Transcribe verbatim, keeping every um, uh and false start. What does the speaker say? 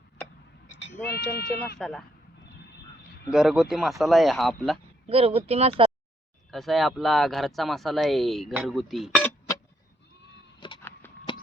दोन चमचे मसाला. घरगुती मसाला आहे हा आपला. घरगुती मसाला. कसा आहे आपला घरचा मसाला आहे घरगुती.